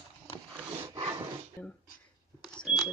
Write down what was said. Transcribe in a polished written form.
So.